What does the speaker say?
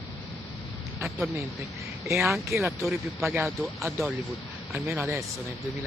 Attualmente è anche l'attore più pagato ad Hollywood, almeno adesso nel 2000.